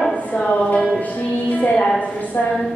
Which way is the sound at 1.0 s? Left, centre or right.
Left.